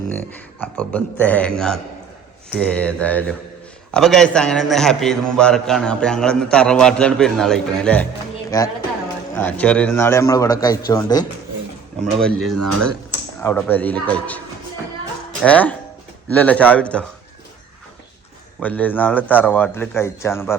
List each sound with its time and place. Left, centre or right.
0.1 s a man's voice: centre
11.9 s a man's voice: centre
12.5 s speech: right
13.4 s a man's voice: centre
18.6 s a man's voice: centre